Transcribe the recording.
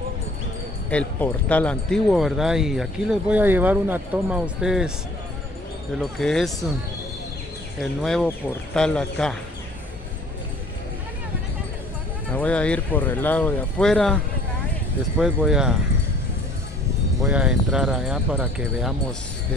El portal antiguo, ¿verdad? Y aquí les voy a llevar una toma a ustedes de lo que es el nuevo portal acá. Me voy a ir por el lado de afuera. Después voy a entrar allá para que veamos.